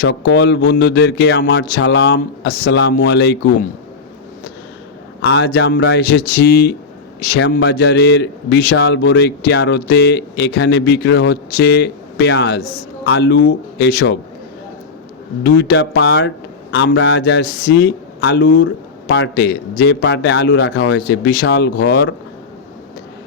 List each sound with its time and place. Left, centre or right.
0.0 s a man's voice: left
5.2 s a man's voice: left
15.4 s a man's voice: left